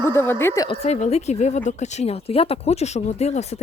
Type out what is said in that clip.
Буде водити оцей великий виводок каченят. Я так хочу, щоб водила все.